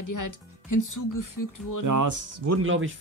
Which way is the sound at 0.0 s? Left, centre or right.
Left.